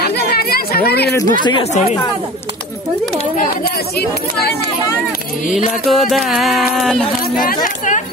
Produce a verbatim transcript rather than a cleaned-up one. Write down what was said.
एउटैले दुख्छ कि जस्तो कि। लीलाको दान।